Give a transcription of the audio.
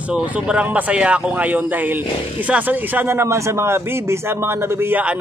So sobrang masaya ako ngayon dahil isa na naman sa mga babies ang mga nabibiyaan.